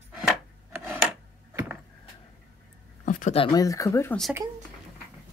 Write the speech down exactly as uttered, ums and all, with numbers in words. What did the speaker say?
I've put that in my other cupboard, one second.